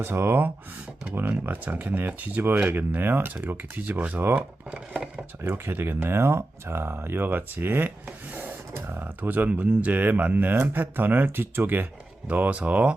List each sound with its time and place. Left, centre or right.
0.0 s speech: right; by 5.2 s centre
5.4 s speech: right; by 12.9 s centre